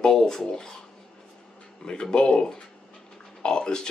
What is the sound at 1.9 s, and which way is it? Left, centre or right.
Speech, left.